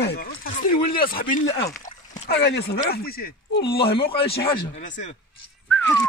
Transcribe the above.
خصني نولي اصاحبي. لا غالي صاحبي والله ما وقع لي شي حاجة. أنا سير.